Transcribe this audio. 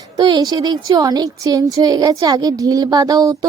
তো এসে দেখছি অনেক চেঞ্জ হয়ে গেছে। আগে ঢিল বাঁধা হতো।